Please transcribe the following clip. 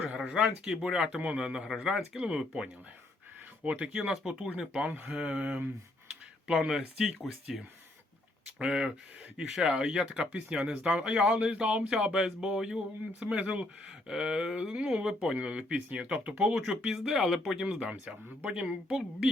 Гражданський буряти, можна на гражданський, ну ви поняли. Отакий у нас потужний план стійкості. І ще є така пісня "Не здам, а я не здамся без бою". Смисл, ну ви поняли пісні. Тобто получу пізди, але потім здамся. Потім.